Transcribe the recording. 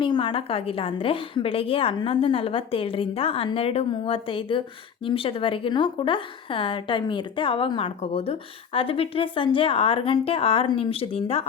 ನಿಮಗೆ ಮಾಡೋಕ್ಕಾಗಿಲ್ಲ ಅಂದರೆ ಬೆಳಗ್ಗೆ 11:47ರಿಂದ 12:35 ನಿಮಿಷದವರೆಗೂ ಕೂಡ ಟೈಮ್ ಇರುತ್ತೆ, ಆವಾಗ ಮಾಡ್ಕೋಬೋದು. ಅದು ಬಿಟ್ಟರೆ ಸಂಜೆ 6 ಗಂಟೆ 6 ನಿಮಿಷದಿಂದ.